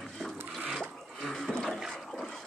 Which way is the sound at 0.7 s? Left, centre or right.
Centre.